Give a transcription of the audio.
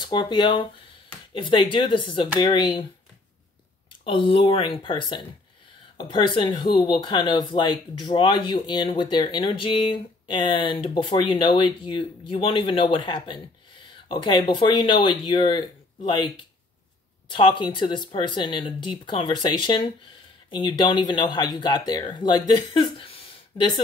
Scorpio. If they do, this is a very alluring person, a person who will kind of like draw you in with their energy. And before you know it, you won't even know what happened. Okay. Before you know it, you're like talking to this person in a deep conversation and you don't even know how you got there. Like this is